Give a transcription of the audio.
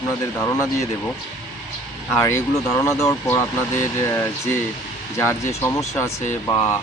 আপনাদের ধারণা দিয়ে দেব। আর এগুলো ধারণা দেওয়ার পর আপনাদের যার যে সমস্যা আছে বা